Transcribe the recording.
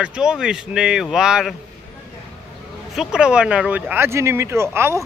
24ને વાર શુક્રવારના રોજ આજની મિત્રો આવક.